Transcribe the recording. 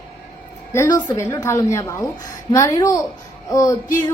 လက်လွတ်စပယ်လွတ်ထားလို့မရပါဘူး။ညီမလေးတို့ဟိုပြည်သူ